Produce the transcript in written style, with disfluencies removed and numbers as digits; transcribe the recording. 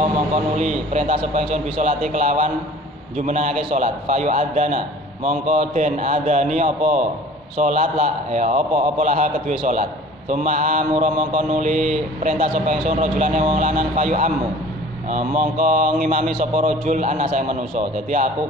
Mongko nuli perintah sapa ingsun bisolati kelawan jumenengake salat. Fayu adzana mongko den adzani apa salat la ya apa laha kedue salat. Tsumma amura mongko nuli perintah sapa ingsun rajulane wong lanang fayu ammu mongko ngimami sapa rajul anasa manusa. Dadi aku.